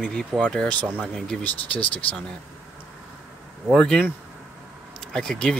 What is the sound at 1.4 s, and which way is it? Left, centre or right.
Speech, left.